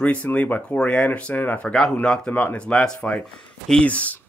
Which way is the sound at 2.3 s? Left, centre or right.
Left.